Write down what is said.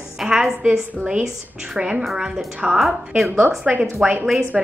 It has this lace trim around the top. It looks like it's white lace, but